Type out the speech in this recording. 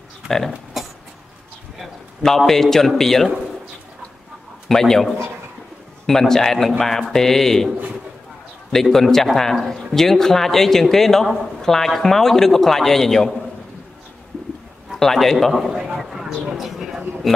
ណា។ ដល់ពេលជនពាលមិនញោម មិនឆ្អែតនឹងបាបទេ។ ដេកគុណចាស់ថា យើងខ្លាចអីជាងគេណោះ? ខ្លាចខ្មោចឬក៏ខ្លាចអីញោម? ខ្លាចអីបង?